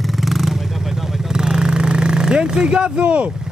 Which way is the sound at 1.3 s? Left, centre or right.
Centre.